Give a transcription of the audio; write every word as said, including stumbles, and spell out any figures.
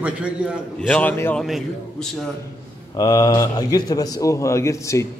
Иҟами, иҟами. Агирҭ абас, агирҭ цеит.